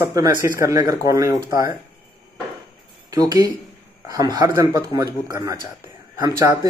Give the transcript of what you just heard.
पे मैसेज कर लें अगर कॉल नहीं उठता है, क्योंकि हम हर जनपद को मजबूत करना चाहते हैं। हम चाहते